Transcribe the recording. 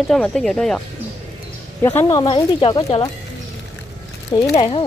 Tôi mà tôi giờ đâu rồi. Giờ khán nào mà ứng thì cho có cho lo. Thì đây hết.